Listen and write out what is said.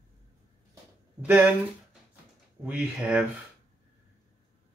Then we have